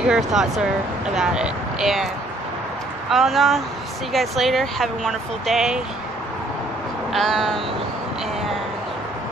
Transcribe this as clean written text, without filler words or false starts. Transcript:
Your thoughts are about it. And I don't know. See you guys later. Have a wonderful day. And.